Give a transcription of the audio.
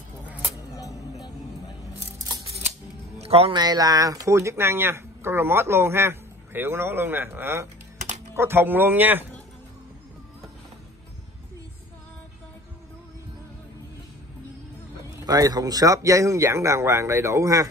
Con này là full chức năng nha, con remote luôn ha, hiệu của nó luôn nè. Đó. Có thùng luôn nha. Đây thùng xốp, giấy hướng dẫn đàng hoàng đầy đủ ha.